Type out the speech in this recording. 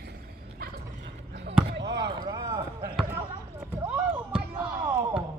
All right. Oh my God.